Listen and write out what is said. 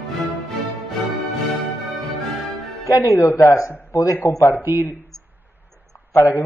¿Qué anécdotas podés compartir para que